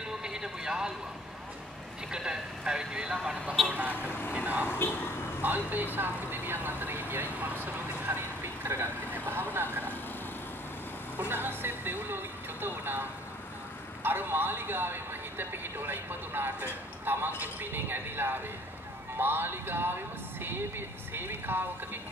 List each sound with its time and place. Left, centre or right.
0.0 s a sound: centre
2.0 s speech: centre
3.6 s speech: right
4.6 s speech: left
5.4 s speech: right
5.9 s vehicle: right
8.1 s vehicle: right
8.6 s vehicle: right
11.1 s vehicle: right
14.0 s speech: right